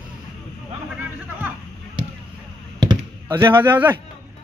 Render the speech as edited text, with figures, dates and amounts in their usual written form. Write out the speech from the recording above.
Ajay, Ajay, Ajay.